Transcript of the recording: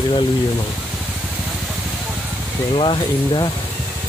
Dilalui memang. Lelah, indah.